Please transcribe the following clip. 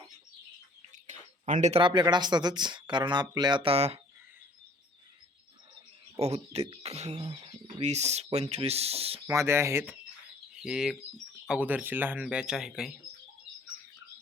अंडे तर आपल्याकडे असतातच, कारण आपले आता बहुतेक 20-25 माद्या आहेत. हे एक अगोदरची लहान बॅच आहे काही.